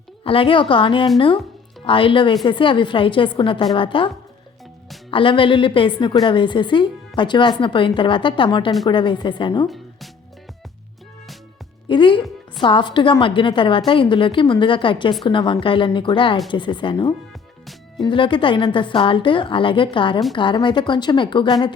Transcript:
అలాగే ఒక ఆనియన్ను ఆయిల్లో వేసేసి అవి ఫ్రై చేసుకున్న తర్వాత అల్లం వెల్లుల్లి పేస్ట్ను కూడా వేసేసి పచ్చివాసన పోయిన తర్వాత టమోటాను కూడా వేసేసాను. ఇది సాఫ్ట్గా మగ్గిన తర్వాత ఇందులోకి ముందుగా కట్ చేసుకున్న వంకాయలన్నీ కూడా యాడ్ చేసేసాను. ఇందులోకి తగినంత సాల్ట్, అలాగే కారం అయితే కొంచెం ఎక్కువగానే.